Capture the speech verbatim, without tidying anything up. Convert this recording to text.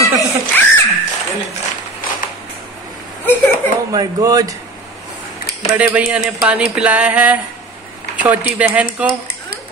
Oh my God, बड़े भैया ने पानी पिलाया है छोटी बहन को।